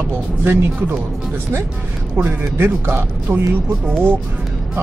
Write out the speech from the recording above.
ボ全日駆動ですね、これで出るかということを。